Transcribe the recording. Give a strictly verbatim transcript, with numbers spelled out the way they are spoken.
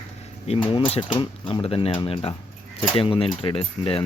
ഈ മൂന്ന് ഷട്ടറും നമ്മുടെ തന്നെയാണ് കേട്ടോ, ചെട്ടിയാങ്കുന്നേൽ ട്രേഡേഴ്സിന്റെ.